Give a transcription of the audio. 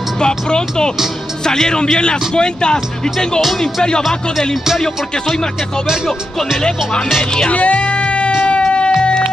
Pa' pronto salieron bien las cuentas y tengo un imperio abajo del imperio porque soy más que soberbio con el ego a medias.